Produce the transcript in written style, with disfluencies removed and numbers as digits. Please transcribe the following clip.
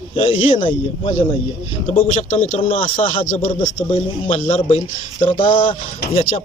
हे नाही आहे, मजा नाही आहे. तर बघू शकता मित्रांनो, असा हा जबरदस्त बैल मल्हार बैल. तर आता याच्या.